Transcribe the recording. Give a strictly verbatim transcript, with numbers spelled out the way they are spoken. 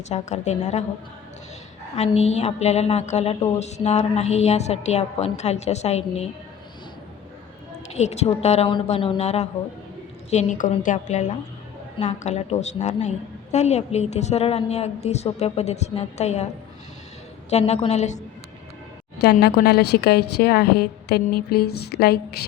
आकार देणार आहोत आणि आपल्याला नाकाला टोचणार नाही यासाठी आपण खालच्या साईडने एक छोटा राऊंड बनवणार आहोत, जेणेकरून ते आपल्याला नाकाला टोचणार नाही. झाली आपली इथे सरळ आणि अगदी सोप्या पद्धतीनं तयार. ज्यांना कोणाला ज्यांना कोणाला शिकायचे आहे त्यांनी प्लीज लाईक.